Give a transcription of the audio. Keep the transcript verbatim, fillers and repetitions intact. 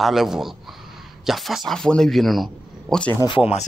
Level no, yɛafa saafoɔ no awie no no wote ho fɔm ase.